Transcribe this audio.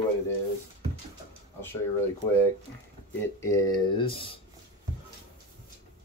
What it is. I'll show you really quick. It is.